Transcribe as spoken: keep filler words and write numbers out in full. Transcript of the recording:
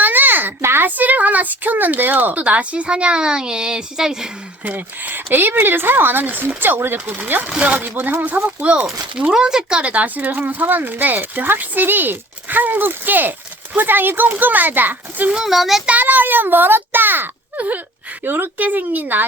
나시를 하나 시켰는데요. 또 나시 사냥의 시작이 됐는데 에이블리를 사용 안 한 지 진짜 오래됐거든요. 그래가지고 이번에 한번 사봤고요. 요런 색깔의 나시를 한번 사봤는데 확실히 한국계 포장이 꼼꼼하다. 중국 너네 따라오려면 멀었다. 요렇게 생긴 나시.